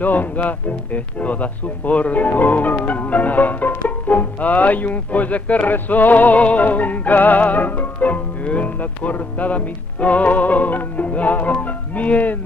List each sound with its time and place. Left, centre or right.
0.0 s music: left
11.6 s speech: left